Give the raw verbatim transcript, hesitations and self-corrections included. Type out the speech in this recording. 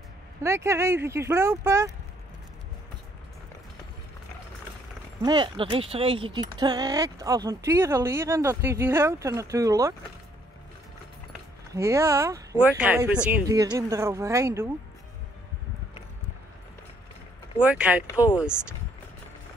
Lekker eventjes lopen. Maar ja, er is er eentje die trekt als een tierenlier en dat is die grote natuurlijk. Ja, ik zal even die riem eroverheen doen. Workout paused.